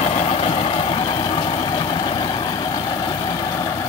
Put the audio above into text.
(no speech)